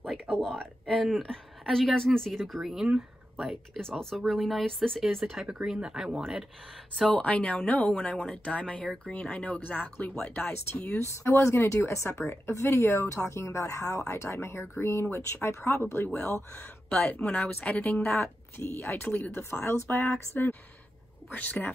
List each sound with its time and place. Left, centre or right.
0.3 s a woman's voice: centre
5.2 s speech: centre
7.1 s speech: left
11.2 s speech: left
17.3 s speech: left
18.6 s speech: left
21.3 s speech: left